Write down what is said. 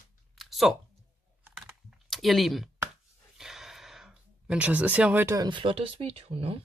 So, ihr Lieben. Mensch, das ist ja heute ein flottes Video, ne?